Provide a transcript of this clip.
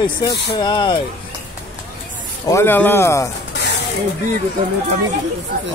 R$ 600. Olha lá. Umbigo também para mim.